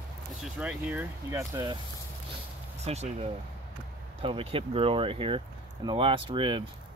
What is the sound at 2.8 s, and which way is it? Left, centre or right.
Speech, right.